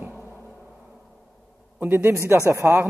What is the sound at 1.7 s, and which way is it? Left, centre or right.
A man's voice, right.